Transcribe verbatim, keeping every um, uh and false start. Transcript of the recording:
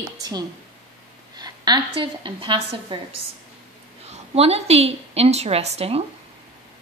eighteen. Active and passive verbs. One of the interesting